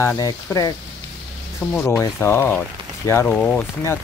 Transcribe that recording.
안에 크랙 틈으로 해서 지하로 스며.